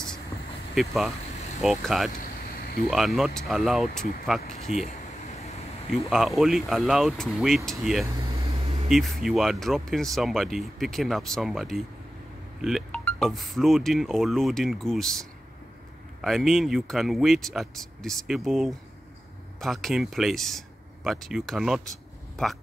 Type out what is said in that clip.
Paper or card, you are not allowed to park here. You are only allowed to wait here if you are dropping somebody, picking up somebody, offloading or loading goods. I mean, you can wait at disabled parking place, but you cannot park.